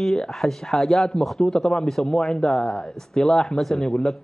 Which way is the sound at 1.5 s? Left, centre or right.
Centre.